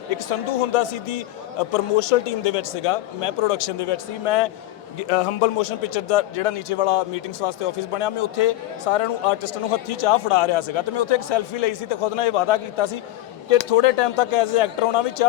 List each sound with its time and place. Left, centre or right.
0.7 s a man's voice: left